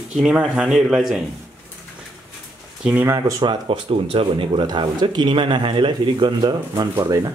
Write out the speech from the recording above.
किनेमा खानेहरूलाई चाहिँ किनेमाको स्वाद कस्तो हुन्छ भन्ने कुरा थाहा हुन्छ, किनेमा नखानेलाई फेरि गन्ध मन पर्दैन।